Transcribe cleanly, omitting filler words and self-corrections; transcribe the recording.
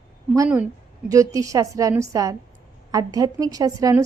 म्हणून ज्योतिषशास्त्रानुसार, आध्यात्मिक शास्त्रानुसार.